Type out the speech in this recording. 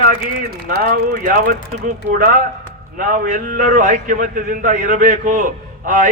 ಹಾಗಾಗಿ ನಾವು ಯಾವತ್ತಿಗೂ ಕೂಡ ನಾವು ಎಲ್ಲರೂ ಐಕ್ಯಮತ್ಯದಿಂದ ಇರಬೇಕು. ಆ.